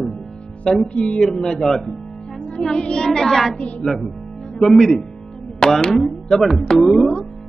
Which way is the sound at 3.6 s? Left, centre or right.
Left.